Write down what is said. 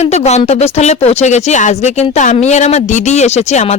কিন্তু গন্তব্যস্থলে পৌঁছে গেছি। আজকে কিন্তু আমি আর আমার দিদি এসেছি।